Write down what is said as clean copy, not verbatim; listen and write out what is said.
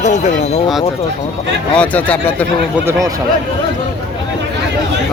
আচ্ছা আচ্ছা, আপনার তো বলতে সমস্যা।